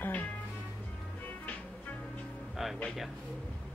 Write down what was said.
Rồi quay chưa?